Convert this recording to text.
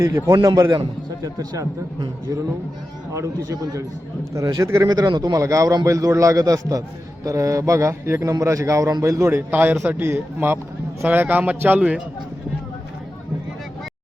ठीक आहे, phone number द्या ना मग. 7776 09 3839. तर शेतकरी मित्रांनो, तुम्हाला गावरान बैल जोड लागत असतात तर बघा, एक नंबर अशी गावरान बैल जोड आहे. टायरसाठी आहे, माप सगळ्या कामात चालू आहे.